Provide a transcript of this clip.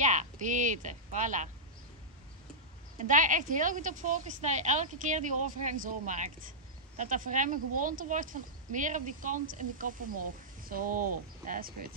Ja, beter. Voilà. En daar echt heel goed op focussen dat je elke keer die overgang zo maakt. Dat dat voor hem een gewoonte wordt van meer op die kont en de kop omhoog. Zo, dat is goed.